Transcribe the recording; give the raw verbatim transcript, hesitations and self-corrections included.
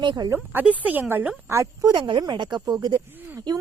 நன்மைகளும் அதிசயங்களும் அற்புதங்களும் நடக்க போகுது. இவங்க.